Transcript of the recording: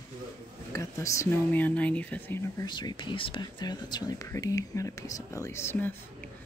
Got the Snowman 95th anniversary piece back there. That's really pretty. Got a piece of Ellie Smith.